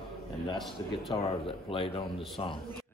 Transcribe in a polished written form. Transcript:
And that's the guitar that played on the song.